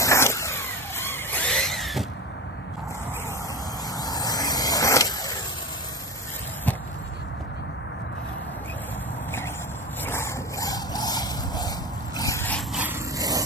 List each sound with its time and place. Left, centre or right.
0.0 s vehicle: centre
3.9 s vehicle: centre
10.0 s dog: centre
12.7 s a sound: centre